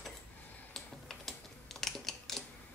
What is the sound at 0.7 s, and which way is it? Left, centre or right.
Typing, centre.